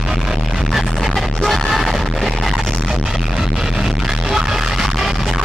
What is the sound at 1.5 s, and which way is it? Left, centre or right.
Music, centre.